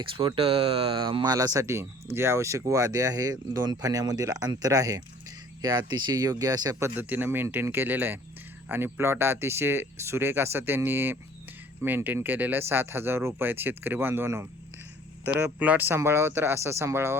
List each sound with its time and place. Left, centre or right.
0.0 s speech: centre